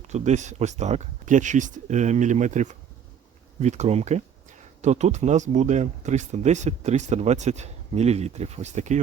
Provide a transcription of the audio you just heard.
То десь ось так, 5-6 мм від кромки, то тут в нас буде 310-320 мл. Ось такий.